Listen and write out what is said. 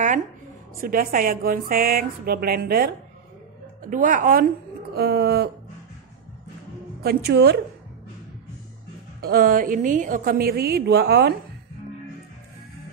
Sudah saya gonceng, sudah blender. 2 on kencur, ini kemiri 2 on.